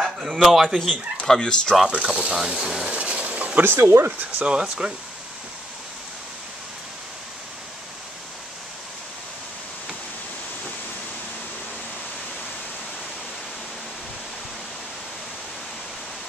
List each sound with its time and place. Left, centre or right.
0.0 s a sound: centre
0.5 s speech: centre
1.9 s speech: centre
3.5 s speech: right
4.5 s speech: centre